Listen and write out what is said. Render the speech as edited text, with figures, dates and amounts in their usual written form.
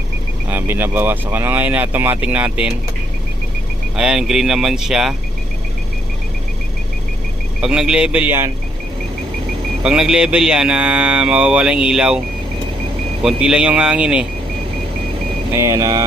Binabawasan ko na ngayon, automatic natin. Ayan, green naman siya. Pag nag-level yan, mawawala yung ilaw. Konti lang yung hangin eh. Ayan,